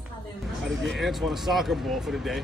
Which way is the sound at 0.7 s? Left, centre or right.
Centre.